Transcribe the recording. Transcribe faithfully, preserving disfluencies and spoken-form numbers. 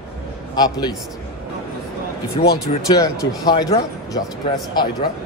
App list. If you want to return to Hydra, just press Hydra.